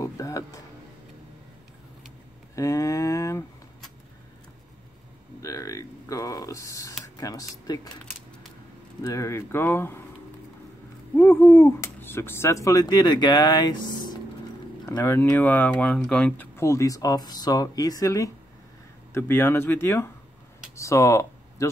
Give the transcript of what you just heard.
Move that, and there it goes. Kind of stick. There you go. Woohoo! Successfully did it, guys. I never knew I was going to pull this off so easily, to be honest with you. So just